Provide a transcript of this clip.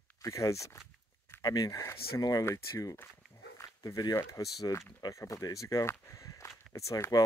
Because, I mean, similarly to the video I posted a couple days ago, it's like, well,